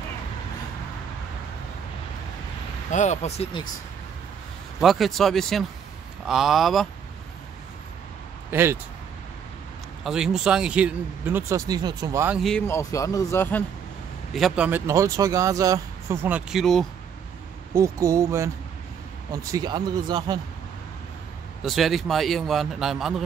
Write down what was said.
Ja, da passiert nichts. Wackelt zwar ein bisschen, aber hält. Also ich muss sagen, ich benutze das nicht nur zum Wagenheben, auch für andere Sachen. Ich habe damit einen Holzvergaser, 500 Kilo hochgehoben und zig andere Sachen. Das werde ich mal irgendwann in einem anderen